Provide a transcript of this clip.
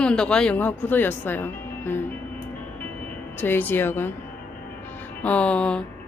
온도가 영하 9도였어요. 저희 지역은.